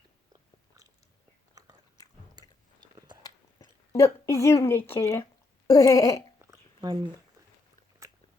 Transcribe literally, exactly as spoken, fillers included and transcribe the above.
Yok, üzüm reçeli. Anne.